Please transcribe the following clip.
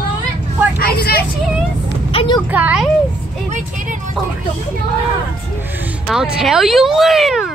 Fortnite squishies. And you guys, wait, Kaden, I'll tell you later.